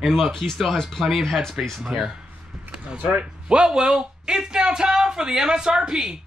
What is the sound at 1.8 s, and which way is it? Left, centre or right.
Speech, centre.